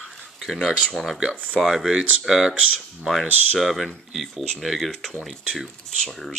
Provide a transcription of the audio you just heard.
Okay, next one, I've got 5/8 x minus 7 equals negative 22. So here's